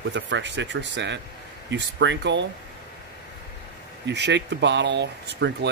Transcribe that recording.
with a fresh citrus scent. You sprinkle, you shake the bottle, sprinkle